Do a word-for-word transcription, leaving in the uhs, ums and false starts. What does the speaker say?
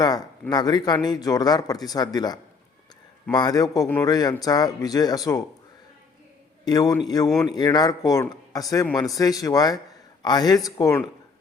नागरिकांनी जोरदार प्रतिसाद दिला. महादेव कोगनुरे यांचा विजय असो. येऊन येऊन येणार कोण, असे मनसेशिवाय आहेच कोण?